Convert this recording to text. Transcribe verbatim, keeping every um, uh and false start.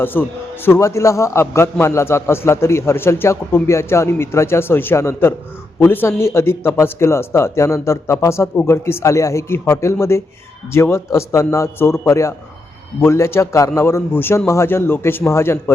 असून सुरुवातीला हा अपघात मानला जात असला तरी हर्षलच्या कुटुंबियाच्या आणि मित्राच्या संशयानंतर पोलिसांनी अधिक तपास केला असता त्यानंतर तपासात उघडकीस आले आहे की हॉटेलमध्ये जेवत असताना चोरपर्या बोलल्याच्या कारणावरून भूषण महाजन, लोकेश महाजन.